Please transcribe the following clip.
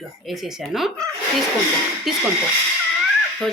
వేసేసాను, తీసుకొని పో, తీసుకొని పో.